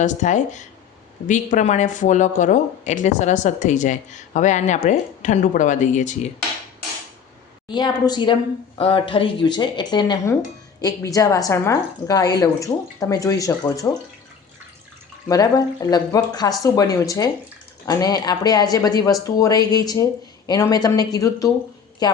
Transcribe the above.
થાય. વીક પ્રમાણે ફોલો કરો એટલે સરસ જ થઈ જાય. હવે આને આપણે ઠંડુ પડવા દઈએ છીએ. અહીંયા આપણું સીરમ ઠરી ગયું છે, એટલે એને હું એક બીજા વાસણમાં ગાળી લઉં છું. તમે જોઈ શકો છો, બરાબર લગભગ ખાસું બન્યું છે. અને આપણે આજે બધી વસ્તુઓ રહી ગઈ છે એનો મેં તમને કીધું હતું. કે.